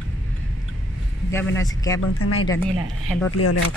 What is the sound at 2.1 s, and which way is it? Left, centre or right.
Speech, left.